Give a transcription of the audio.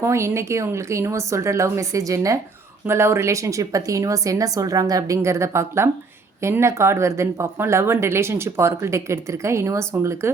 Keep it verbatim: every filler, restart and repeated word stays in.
இன்றைக்கி உங்களுக்கு யூனிவர்ஸ் சொல்கிற லவ் மெசேஜ் என்ன, உங்கள் லவ் ரிலேஷன்ஷிப் பற்றி யூனிவர்ஸ் என்ன சொல்கிறாங்க அப்படிங்கிறத பார்க்கலாம். என்ன கார்டு வருதுன்னு பார்ப்போம். Love and relationship oracle deck எடுத்திருக்கேன். யூனிவர்ஸ் உங்களுக்கு.